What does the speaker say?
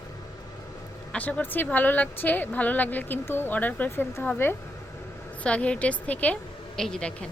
আশা করছি ভালো লাগছে। ভালো লাগলে কিন্তু অর্ডার করে ফেলতে হবে সোয়াগ হেরিটেজ থেকে। এই যে দেখেন।